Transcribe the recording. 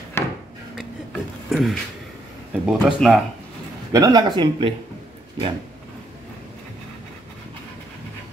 May butas na. Ganun lang kasimple. Yan.